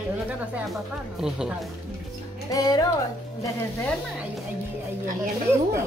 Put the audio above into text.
Yo no que no sea papá, no sabe. Pero donde se enferma, allí es triste.